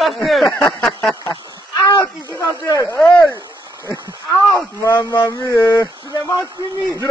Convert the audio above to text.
Name. Out in Jesus' name. Hey! Out! Mamma mia. Suleiman, see me.